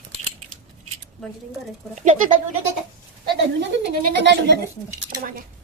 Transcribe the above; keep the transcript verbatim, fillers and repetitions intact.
Bence de.